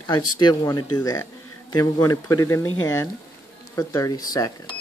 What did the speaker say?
I still want to do that. Then we're going to put it in the hand for 30 seconds.